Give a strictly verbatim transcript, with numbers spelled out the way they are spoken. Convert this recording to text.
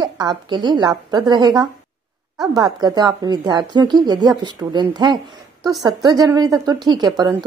आपके लिए लाभप्रद रहेगा। अब बात करते हैं आप विद्यार्थियों की। यदि आप स्टूडेंट हैं तो सत्रह जनवरी तक तो ठीक है, परंतु।